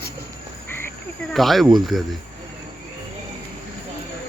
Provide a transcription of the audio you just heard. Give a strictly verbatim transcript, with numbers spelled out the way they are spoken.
काय बोलते ते?